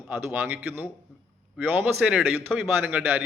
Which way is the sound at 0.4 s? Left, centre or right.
Right.